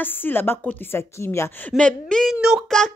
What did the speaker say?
Sila bakotisa kimia, mais bino kaka.